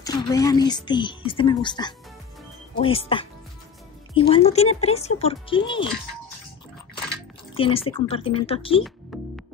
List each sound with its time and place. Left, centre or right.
0.0 s a woman's voice: centre
7.5 s speech: centre
9.1 s music: centre